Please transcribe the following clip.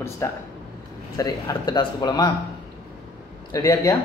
முடிச்சிட்டா. சரி, அடுத்த டாஸ்க்கு போகலாமா? ரெடியாக இருக்கியா?